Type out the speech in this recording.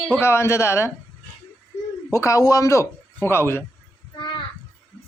શું ખાવાનું છે તારે? હું ખાવું આમ જો, શું ખાવું છે?